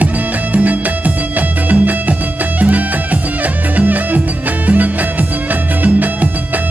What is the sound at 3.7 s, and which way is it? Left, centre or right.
Music, right.